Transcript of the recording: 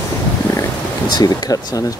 All right, you can see the cuts on his